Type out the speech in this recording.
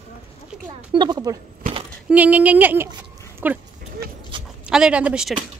இந்த பக்கம் போடு. இங்கே இங்கே இங்கே இங்கே இங்கே கொடு. அதை எடு, அந்த பெஸ்ட் எடு.